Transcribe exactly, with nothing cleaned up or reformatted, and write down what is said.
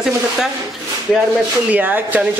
से मिल सकता है। तो यार मैं इसको लिया है चांदनी।